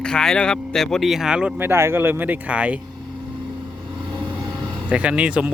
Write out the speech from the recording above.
ขายแล้วครับ แต่พอดีหารถไม่ได้ก็เลยไม่ได้ขาย แต่คันนี้สม